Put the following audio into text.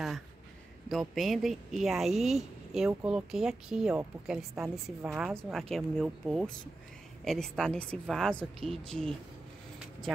Do Alpendre. E aí eu coloquei aqui, ó, porque ela está nesse vaso, aqui é o meu poço. Ela está nesse vaso aqui de